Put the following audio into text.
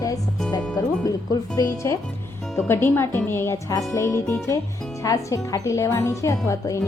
Subscribe કરવું બિલકુલ free છે. તો કઢી માટે મેં અહીંયા છાશ લઈ લીધી છે. છાશ છે ખાટી લેવાની છે અથવા તો એની